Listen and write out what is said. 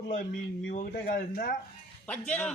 మీ ఒకటే కాదు. 18.